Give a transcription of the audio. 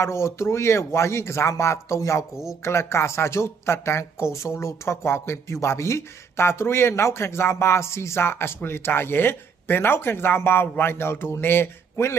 တော့သူတို့ရဲ့ဝါရင်ကစားမ၃ယောက်ကိုကလပ်ကစာချုပ်သက်တမ်းကုန်ဆုံးလို့ထွက်ခွာခွင့်ပြုပါပြီ။ဒါသူတို့ရဲ့နောက်ခံကစားမစီဇာအက်စကွလီတာရဲ့ဘယ်နောက်ခံကစားမရိုင်နယ်ဒိုနဲ့ကွင်းလ